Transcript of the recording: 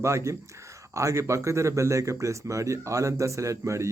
ಆಗಿ ಹಾಗೆ ಪಕ್ಕದ bell icon press ಮಾಡಿ, ಆಲ್ ಅಂತ ಸೆಲೆಕ್ಟ್ ಮಾಡಿ.